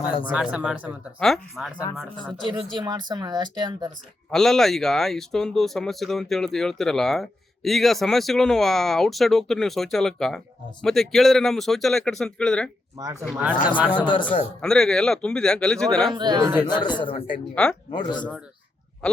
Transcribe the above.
ಮಾಡ್ಸ ಮಾಡ್ಸ ಅಂತಾರ. ಹಾ? ಮಾಡ್ಸ ಮಾಡ್ಸ. ರುಚಿ ರುಚಿ ಮಾಡ್ಸಮ ಅಷ್ಟೇ ಅಂತಾರ ಸರ್. ಅಲ್ಲಲ್ಲ, ಈಗ ಇಷ್ಟೊಂದು ಸಮಸ್ಯೆ ಇದಾವೆ ಅಂತ ಹೇಳ್ತಿರಲ್ಲ, ಈಗ ಸಮಸ್ಯೆಗಳನ್ನು ಔಟ್ ಸೈಡ್ ಹೋಗ್ತೀರಿ ನೀವು ಶೌಚಾಲಯಕ್ಕ, ಮತ್ತೆ ಕೇಳಿದ್ರೆ ನಮ್ಮ ಶೌಚಾಲಯ ಕಟ್ಸ ಅಂತ ಕೇಳಿದ್ರೆ? ಮಾಡ್ಸ ಮಾಡ್ಸ ಅಂತಾರ ಸರ್. ಅಂದ್ರೆ ಈಗ ಎಲ್ಲ ತುಂಬಿದ್ಯಾ, ಗಲೀಜಿದೆನಾ? ನೋಡ್ರಿ sir, one time. ಹಾ? ನೋಡ್ರಿ ಸರ್.